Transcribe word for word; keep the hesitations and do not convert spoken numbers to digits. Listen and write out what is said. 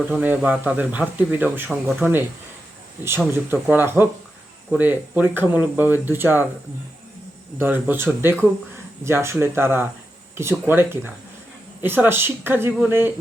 সংগঠনে বা তাদের ভ্রাতৃপ্রীতম সংগঠনে সংযুক্ত করা হোক, করে পরীক্ষামূলকভাবে দু চার দশ বছর দেখুক যে আসলে তারা কিছু করে কিনা। এছাড়া শিক্ষা জীবনে।